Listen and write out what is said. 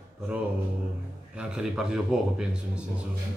Però è anche ripartito poco, penso, nel senso.